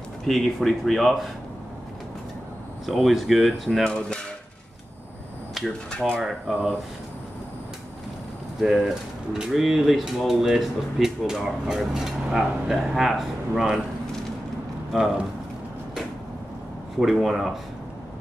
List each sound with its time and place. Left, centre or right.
0.3 s speech: centre
2.9 s speech: centre
3.8 s dishes: centre
5.9 s dishes: centre
6.5 s speech: centre
8.5 s speech: centre
14.9 s speech: centre
17.0 s speech: centre